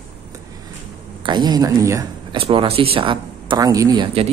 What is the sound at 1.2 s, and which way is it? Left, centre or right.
Speech, centre.